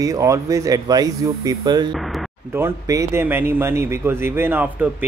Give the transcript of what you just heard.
We always advise you people, don't pay them any money, because even after